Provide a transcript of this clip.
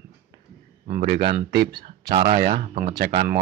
memberikan tips cara ya pengecekan.